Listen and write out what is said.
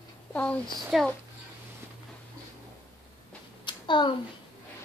So.